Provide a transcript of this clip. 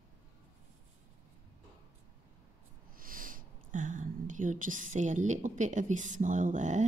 And you'll just see a little bit of his smile there.